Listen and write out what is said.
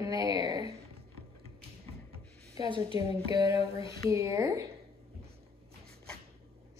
There. You guys are doing good over here.